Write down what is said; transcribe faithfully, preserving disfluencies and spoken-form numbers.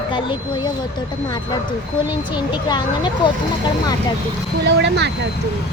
గల్లీకి పోయి ఎవరితోటో మాట్లాడుతుంది. స్కూల్ నుంచి ఇంటికి రాగానే పోతుంది, అక్కడ మాట్లాడుతుంది. స్కూల్లో కూడా మాట్లాడుతుంది.